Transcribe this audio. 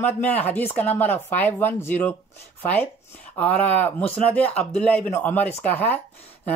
में हदीस का नंबर है 5105 और मुसनद अब्दुल्ला इब्न उमर इसका है।